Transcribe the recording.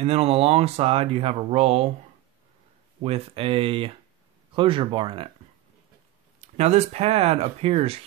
And then on the long side, you have a roll with a closure bar in it. Now this pad appears